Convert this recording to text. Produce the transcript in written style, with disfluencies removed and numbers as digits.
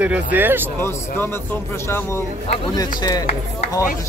Seriozisht? Po s'do me thonë për shembull, unë që ka.